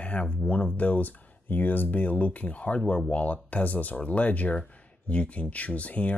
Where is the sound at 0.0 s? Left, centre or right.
Left.